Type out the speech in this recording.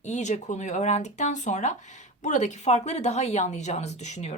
İyice konuyu öğrendikten sonra buradaki farkları daha iyi anlayacağınızı düşünüyorum.